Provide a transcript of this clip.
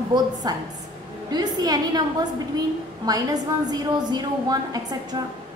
Both sides. Do you see any numbers between -1, 0, 0, 1, etc.?